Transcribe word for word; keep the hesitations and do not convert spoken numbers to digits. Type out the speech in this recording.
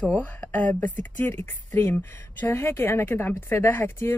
آه، بس كتير extreme، مشان هيك أنا كنت عم بتفاداها كتير.